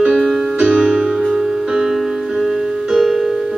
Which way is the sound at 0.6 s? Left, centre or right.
Centre.